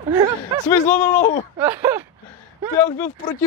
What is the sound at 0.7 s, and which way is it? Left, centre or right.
Groan, centre.